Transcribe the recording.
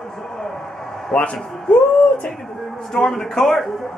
Watch him. Woo! Taking the storm in the court.